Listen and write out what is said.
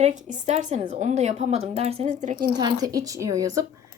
Direkt isterseniz, onu da yapamadım derseniz direkt internete itch.io yazıp.